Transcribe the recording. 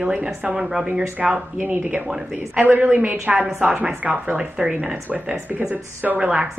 Of someone rubbing your scalp, you need to get one of these. I literally made Chad massage my scalp for like 30 minutes with this because it's so relaxing.